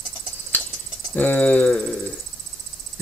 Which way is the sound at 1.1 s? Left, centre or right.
Left.